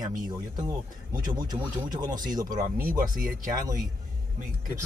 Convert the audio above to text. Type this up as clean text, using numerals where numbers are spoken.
Amigo. Yo tengo mucho, mucho, mucho, mucho conocido, pero amigo así es Chano y...